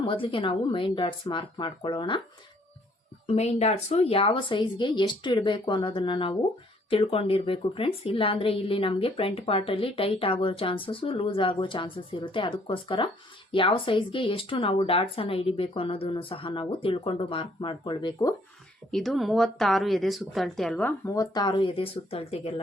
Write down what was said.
ಮೊದಲಿಗೆ ನಾವು main dots mark ಮಾಡ್ಕೊಳ್ಳೋಣ. ಮೈನ್ ಡಾಟ್ಸು ಯಾವ ಸೈಜ್ಗೆ ಎಷ್ಟು ಇಡಬೇಕು ಅನ್ನೋದನ್ನು ನಾವು ತಿಳ್ಕೊಂಡಿರಬೇಕು ಫ್ರೆಂಡ್ಸ್. ಇಲ್ಲಾಂದರೆ ಇಲ್ಲಿ ನಮಗೆ ಫ್ರಂಟ್ ಪಾರ್ಟಲ್ಲಿ ಟೈಟ್ ಆಗೋ ಚಾನ್ಸಸ್ಸು, ಲೂಸ್ ಆಗೋ ಚಾನ್ಸಸ್ ಇರುತ್ತೆ. ಅದಕ್ಕೋಸ್ಕರ ಯಾವ ಸೈಜ್ಗೆ ಎಷ್ಟು ನಾವು ಡಾಟ್ಸನ್ನು ಹಿಡಿಬೇಕು ಅನ್ನೋದನ್ನು ಸಹ ನಾವು ತಿಳ್ಕೊಂಡು ಮಾರ್ಕ್ ಮಾಡ್ಕೊಳ್ಬೇಕು. ಇದು 36 ಎದೆ ಸುತ್ತಳತೆ ಅಲ್ವಾ? 36 ಎದೆ ಸುತ್ತಳತೆಗೆಲ್ಲ.